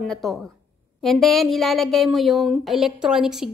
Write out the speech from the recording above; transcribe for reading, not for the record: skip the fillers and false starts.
Na to. And then, ilalagay mo yung electronic.